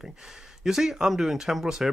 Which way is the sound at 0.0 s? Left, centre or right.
Centre.